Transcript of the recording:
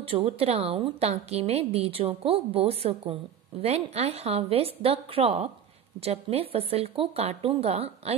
जोत रहा हूँ ताकि मैं बीजों को बो सकूं। When I harvest the crop, जब मैं फसल को काटूंगा, I